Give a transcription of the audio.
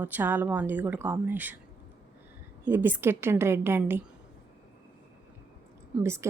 చాలా బాగుంది ఇది కూడా కాంబినేషన్. ఇది biscuit and red అండి. బిస్కెట్.